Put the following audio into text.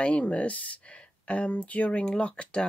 Famous during lockdown.